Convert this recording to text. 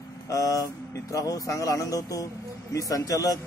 मित्राहो, सांगायला आनंद होतो, मी संचालक.